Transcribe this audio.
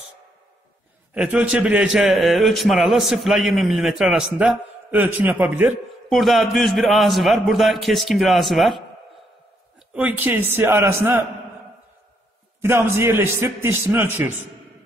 Evet, ölçebileceği ölçüm aralığı 0 ile 20 mm arasında ölçüm yapabilir. Burada düz bir ağzı var. Burada keskin bir ağzı var. O ikisi arasına vidamızı yerleştirip diş dibini ölçüyoruz.